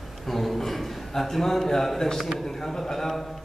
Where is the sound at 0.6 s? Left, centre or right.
Centre.